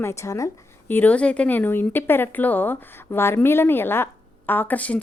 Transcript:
My channel. ఈరోజైతే నేను ఇంటి పెరట్లో వర్మీలను ఎలా ఆకర్షించ.